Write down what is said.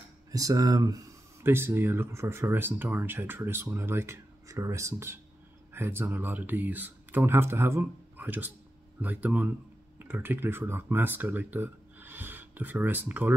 It's basically looking for a fluorescent orange head for this one. I like fluorescent heads on a lot of these. Don't have to have them, I just like them on, particularly for Lough Mask. I like the fluorescent colour.